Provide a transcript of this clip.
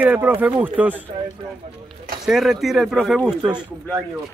El profe Bustos. Se retira el profe Bustos.